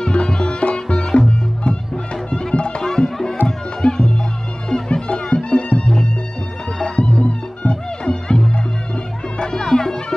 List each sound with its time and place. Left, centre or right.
0.0 s music: left
0.6 s music: left
2.8 s music: centre; by 8.1 s left
8.1 s music: left